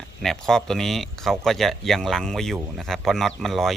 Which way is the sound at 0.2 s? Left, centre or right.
Centre.